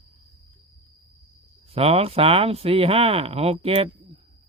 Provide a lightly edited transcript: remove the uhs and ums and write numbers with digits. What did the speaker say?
2 3 4 5 6 7.